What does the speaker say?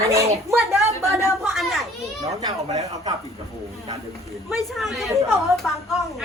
อันนี้เหมือนเดิมเบอร์เดิมเพราะอันใหญ่ น้องจะออกมาแล้วเอากลับอีกกับโอ้โหการเดินคืน ไม่ใช่ก็พี่บอกว่าบางกล้อง